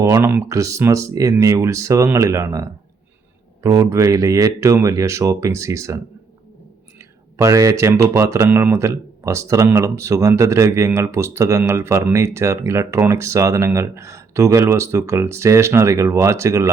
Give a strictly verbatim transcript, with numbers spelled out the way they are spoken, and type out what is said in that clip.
Onam, Christmas എന്നീ ഉത്സവങ്ങളിലാണ് ബ്രോഡ്വേയിലെ ഏറ്റവും വലിയ ഷോപ്പിംഗ് സീസൺ. പഴയ ചെമ്പ് പാത്രങ്ങൾ മുതൽ വസ്ത്രങ്ങളും സുഗന്ധദ്രവ്യങ്ങൾ, പുസ്തകങ്ങൾ, ഫർണിച്ചർ, ഇലക്ട്രോണിക്സ് സാധനങ്ങൾ, തുകൽ വസ്തുക്കൾ, സ്റ്റേഷനറികൾ, വാച്ചുകൾ.